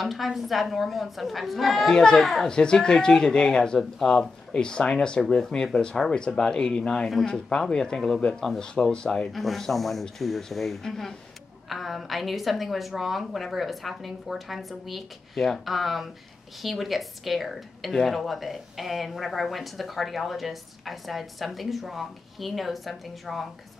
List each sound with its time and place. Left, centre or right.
0.0 s speech: centre
2.5 s speech: centre
9.3 s speech: centre